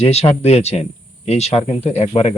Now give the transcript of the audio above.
যে সার দিয়েছেন এই সার কিন্তু একবারে।